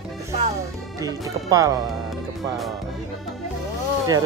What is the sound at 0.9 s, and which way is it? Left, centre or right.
Speech, centre.